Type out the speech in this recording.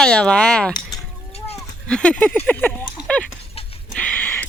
ஆயாவா?